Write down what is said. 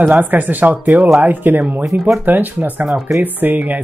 Mas não esquece de deixar o teu like, que ele é muito importante para o nosso canal crescer, ganhar